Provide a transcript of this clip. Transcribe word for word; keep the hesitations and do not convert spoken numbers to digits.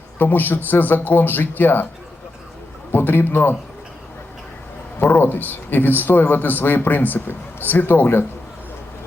Тому що це закон життя. Потрібно боротись і відстоювати свої принципи, світогляд.